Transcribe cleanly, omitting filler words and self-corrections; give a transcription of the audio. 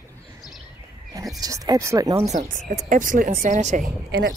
And it's just absolute nonsense. It's absolute insanity. And